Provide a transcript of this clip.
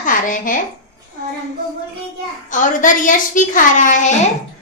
खा रहे हैं। और हमको भूल गए क्या? और उधर यश भी खा रहा है।